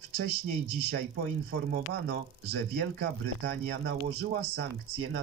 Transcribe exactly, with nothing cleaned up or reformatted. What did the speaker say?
Wcześniej dzisiaj poinformowano, że Wielka Brytania nałożyła sankcje na